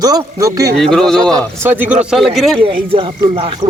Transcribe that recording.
જો જોકી. જીગરો જોવા. સ જીગરો સ લગી રે. પેહી જા પેલું લાકડું.